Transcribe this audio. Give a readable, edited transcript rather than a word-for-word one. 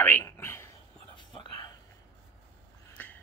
Motherfucker.